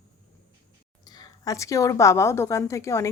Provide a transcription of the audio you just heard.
আজকে ওর বাবাও দোকান থেকে অনেক।